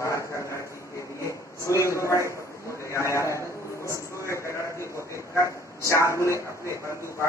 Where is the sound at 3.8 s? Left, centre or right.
Left.